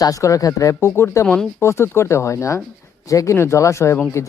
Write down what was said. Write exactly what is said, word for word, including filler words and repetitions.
চাষ করার ক্ষেত্রে পুকুর তেমন প্রস্তুত করতে হয় না, যে কোনো জলাশয় এবং কি।